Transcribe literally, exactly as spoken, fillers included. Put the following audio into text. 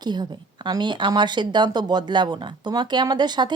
কি হবে? আমি আমার সিদ্ধান্ত বদলাবো না। তোমাকে আমাদের সাথে।